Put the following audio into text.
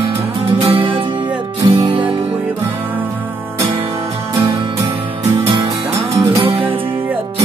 ဒါလောကကြီးရဲ့ဖြစ်ရပ်တွေပါ။ ဒါလောကကြီးရဲ့ဖြ